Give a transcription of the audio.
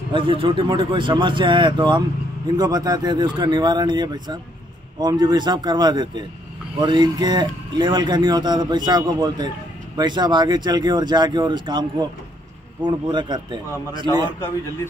ऐसी छोटी मोटी कोई समस्या है तो हम इनको बताते हैं तो उसका निवारण ये भाई साहब ओम जी भाई साहब करवा देते हैं। और इनके लेवल का नहीं होता तो भाई साहब को बोलते हैं, भाई साहब आगे चल के और जाके और उस काम को पूर्ण पूरा करते हैं। हमारे टावर का भी जल्दी।